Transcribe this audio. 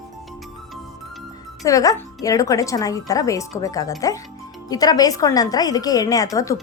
So ಇವಾಗ ಎರಡು ಕಡೆ ಚೆನ್ನಾಗಿ ಈ ಥರ ಬೇಯಿಸ್ಕೋಬೇಕಾಗತ್ತೆ. ಈ ಥರ ಬೇಯಿಸ್ಕೊಂಡ ನಂತರ ಇದಕ್ಕೆ ಎಣ್ಣೆ ಅಥವಾ ತುಪ್ಪ.